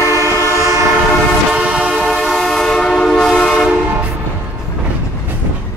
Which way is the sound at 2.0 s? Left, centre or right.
Centre.